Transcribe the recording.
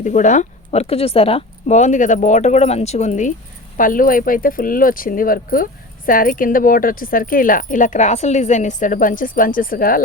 ఇది కూడా వర్క్ చూసారా, బాగుంది కదా. బార్డర్ కూడా మంచిగా ఉంది. పళ్ళు వైపు అయితే ఫుల్ వచ్చింది వర్క్. శారీ కింద బార్డర్ వచ్చేసరికి ఇలా ఇలా క్రాసుల డిజైన్ ఇస్తాడు, బంచెస్ బంచెస్గా.